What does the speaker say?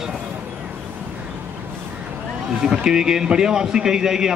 दूसरी पटकी हुई गेंद, बढ़िया वापसी कही जाएगी।